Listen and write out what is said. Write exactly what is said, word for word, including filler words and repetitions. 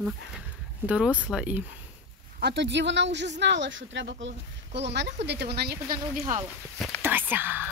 Вона доросла і. А тоді вона вже знала, що треба коло, коло мене ходити, вона нікуди не убігала. Тося!